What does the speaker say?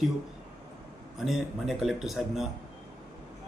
અને મને કલેક્ટર સાહેબના.